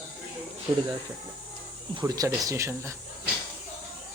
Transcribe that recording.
पुढे जायचं आपलं पुढच्या डेस्टिनेशनला.